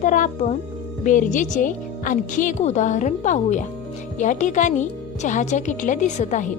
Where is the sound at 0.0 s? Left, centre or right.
Left.